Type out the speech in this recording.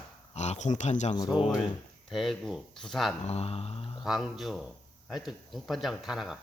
아, 공판장으로. 서울, 대구, 부산, 아. 광주, 하여튼 공판장 다 나가.